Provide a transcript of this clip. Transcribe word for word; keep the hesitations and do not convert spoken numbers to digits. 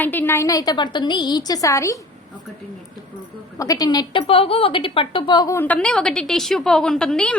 Ninety nine అయితే పడుతుంది each sorry. ఒకటి నెట్ పోగు. ఒకటి నెట్ పోగు, ఒకటి పట్టు పోగు ఉంటుంది, ఒకటి టిష్యూ పోగు ఉంటుంది.